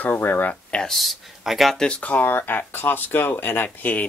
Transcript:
Carrera S. I got this car at Costco and I paid